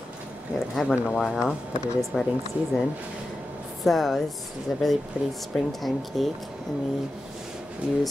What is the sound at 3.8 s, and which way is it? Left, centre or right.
Speech, centre.